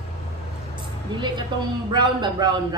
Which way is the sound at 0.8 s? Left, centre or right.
Centre.